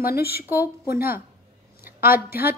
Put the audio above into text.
मनुष्य को पुनः आध्यात्मिक।